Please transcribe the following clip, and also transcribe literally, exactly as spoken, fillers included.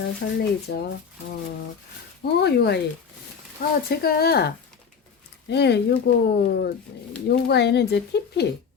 설레이죠. 어, 어, 요 아이. 아, 제가, 예, 요거, 요거 아이는 이제 티피.